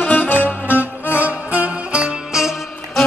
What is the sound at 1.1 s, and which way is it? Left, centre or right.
Music, right.